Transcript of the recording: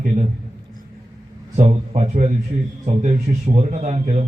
केलं. पाचव्या दिवशी, चौथ्या दिवशी सुवर्णदान केलं.